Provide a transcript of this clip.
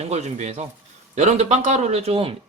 걸 준비해서 여러분들 빵가루를 좀.